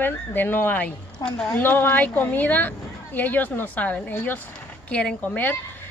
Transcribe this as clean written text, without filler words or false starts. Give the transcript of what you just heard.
De no hay. No hay comida y ellos no saben, ellos quieren comer.